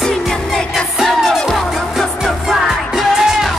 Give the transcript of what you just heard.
치면 내 가슴은 롤러코스터 ride.